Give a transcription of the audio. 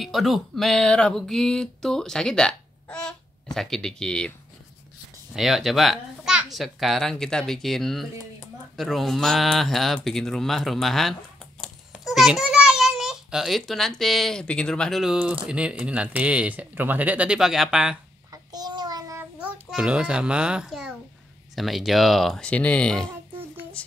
Aduh, merah begitu. Sakit tak? Sakit dikit. Ayo coba. Sekarang kita bikin rumah, ya, bikin rumah, rumahan. Bikin dulu ya nih. Itu nanti bikin rumah dulu. Ini nanti. Rumah Dedek tadi pakai apa? Pakai ini warna blue, blue sama hijau. Sama hijau. Sini.